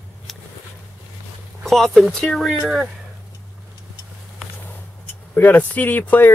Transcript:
Cloth interior. We got a CD player.